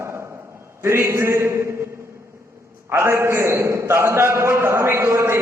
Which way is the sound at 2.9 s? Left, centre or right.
Right.